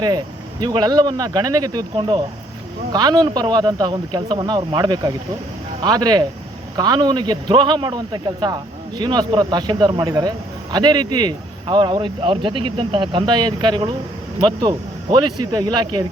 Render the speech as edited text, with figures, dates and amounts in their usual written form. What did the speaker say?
ಇವುಗಳೆಲ್ಲವನ್ನು ಗಣನೆಗೆ ತೆಗೆದುಕೊಂಡು ಕಾನೂನು ಪರವಾದಂತಹ ಒಂದು ಕೆಲಸವನ್ನು ಅವ್ರು ಮಾಡಬೇಕಾಗಿತ್ತು. ಆದರೆ ಕಾನೂನಿಗೆ ದ್ರೋಹ ಮಾಡುವಂಥ ಕೆಲಸ ಶ್ರೀನಿವಾಸಪುರ ತಹಶೀಲ್ದಾರ್ ಮಾಡಿದ್ದಾರೆ. ಅದೇ ರೀತಿ ಅವ್ರ ಜೊತೆಗಿದ್ದಂತಹ ಕಂದಾಯ ಅಧಿಕಾರಿಗಳು ಮತ್ತು ಪೊಲೀಸ್ ಇಲಾಖೆಯ.